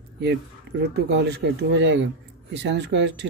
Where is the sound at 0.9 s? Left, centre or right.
Right.